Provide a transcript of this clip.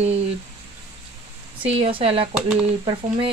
Sí, o sea, el perfume.